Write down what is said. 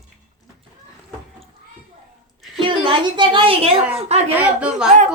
지금 마실 때까지 계속, 아, 계속. 너 말고.